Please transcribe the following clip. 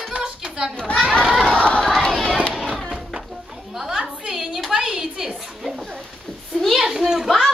Ножки замерзли. Молодцы, не боитесь. Снежную.